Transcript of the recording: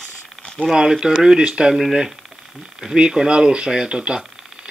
Mulla oli tuo ryhdistäminen viikon alussa ja.